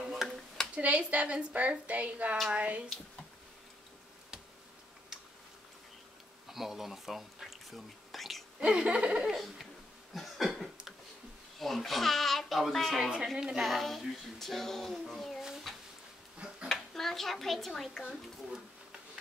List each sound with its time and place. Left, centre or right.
0.7 s a woman's voice: right
6.5 s whispering: centre
8.5 s a woman's voice: centre
9.2 s speech: centre
10.1 s cough: centre
11.5 s speech: centre
13.0 s a woman's voice: centre
15.4 s a sound: centre
16.3 s a sound: right
16.9 s a woman's voice: centre